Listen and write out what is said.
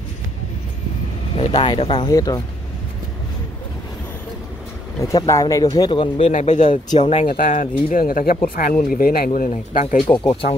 Đấy, đài đã vào hết rồi. Đấy, thép đài bên này được hết rồi, còn bên này bây giờ chiều nay người ta tí nữa người ta ghép cốt pha luôn cái vế này luôn này này, đang cấy cổ cột xong.